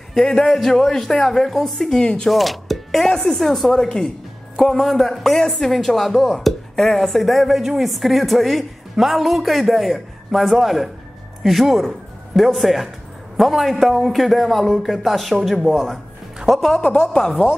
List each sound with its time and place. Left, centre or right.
0.1 s a woman's voice: centre
16.8 s a woman's voice: centre